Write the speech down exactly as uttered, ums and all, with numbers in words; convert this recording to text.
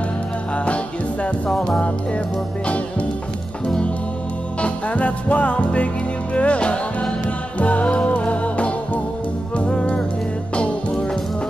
I guess that's all I've ever been. And that's why I'm begging you, girl, over and over.